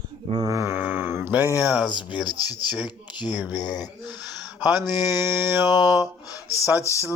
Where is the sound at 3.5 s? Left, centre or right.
Left.